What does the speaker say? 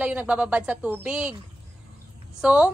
Yung nagbababad sa tubig. So,